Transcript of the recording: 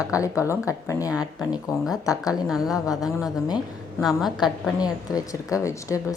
தக்காளி பழம் கட் பண்ணி ஆட் பண்ணிக்கோங்க. தக்காளி நல்லா வதங்கினதுமே நம்ம கட் பண்ணி எடுத்து வச்சுருக்க வெஜிடபிள்ஸ்.